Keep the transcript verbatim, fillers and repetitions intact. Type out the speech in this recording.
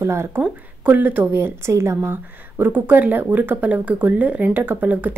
இருக்கும். கொள்ளு துவையல் செய்யலாமா? ஒரு குக்கரில் ஒரு கப் அளவுக்கு கொள்ளு, ரெண்டரை கப் அளவுக்கு.